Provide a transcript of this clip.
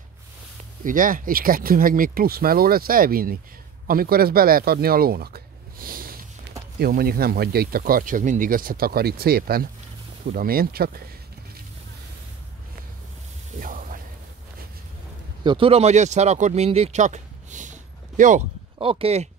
Ugye? És kettő meg még plusz meló lesz elvinni, amikor ezt be lehet adni a lónak. Jó, mondjuk nem hagyja itt a karcs, ez mindig összetakarít szépen. Tudom én, csak... Jó van. Jó, tudom, hogy összerakod mindig, csak... Jó, oké.